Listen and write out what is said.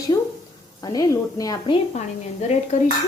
અને લોટને આપણે પાણીની અંદર એડ કરીશું.